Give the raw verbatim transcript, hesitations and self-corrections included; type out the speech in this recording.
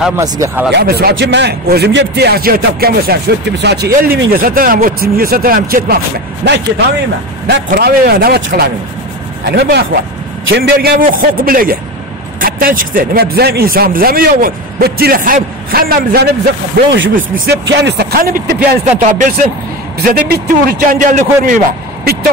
Hammasiga xalaqit. Ya misol uchun men o'zimga bitta yaxshi joy topgan bo'lsam, shu yerda misol uchun ellik mingga sotaman, o'ttiz mingga sotaman, ketmoqchiman. Na ketolmayman, na qurolmayman, na boshqa qilolmayman. Nima bu ahvol? Kim bergan bu huquqni bularga? Qayerdan chiqdi? Nima biz ham insonmizmi yo'q? Bu yerda ham hammamizni biz bo'lishimiz, biz pianist, qani bitta pianistdan topib bersin. Bizada bitta urush janjalni ko'rmayman. Bitta.